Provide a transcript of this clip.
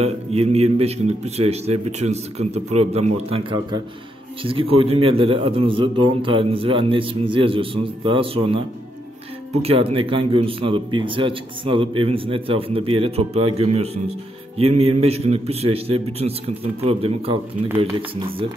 20-25 günlük bir süreçte bütün sıkıntı, problem ortadan kalkar. Çizgi koyduğum yerlere adınızı, doğum tarihinizi ve anne isminizi yazıyorsunuz. Daha sonra bu kağıdın ekran görüntüsünü alıp bilgisayar çıktısını alıp evinizin etrafında bir yere toprağa gömüyorsunuz. 20-25 günlük bir süreçte bütün sıkıntının, problemin kalktığını göreceksinizdir.